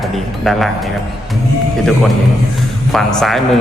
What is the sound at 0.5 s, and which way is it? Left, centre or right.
Speech, centre.